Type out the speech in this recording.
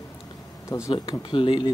Does look completely